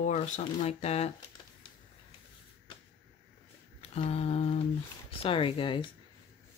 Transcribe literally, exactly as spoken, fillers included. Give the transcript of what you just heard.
Or something like that. Um, sorry guys.